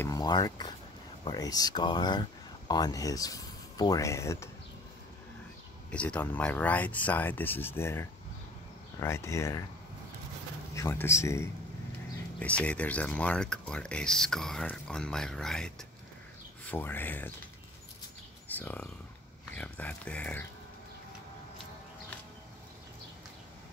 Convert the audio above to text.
Mark or a scar on his forehead. Is it on my right side? This is there, right here. You want to see? They say there's a mark or a scar on my right forehead. So we have that there.